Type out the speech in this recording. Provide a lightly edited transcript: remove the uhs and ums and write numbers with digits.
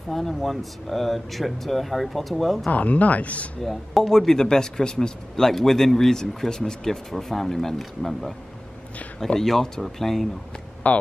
Fan and wants a trip to Harry Potter World. Oh, nice. Yeah. What would be the best Christmas, like within reason, Christmas gift for a family member? Like a yacht or a plane or...